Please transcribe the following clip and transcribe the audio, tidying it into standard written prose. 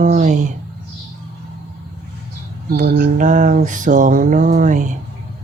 อย บนล่างสองน้อย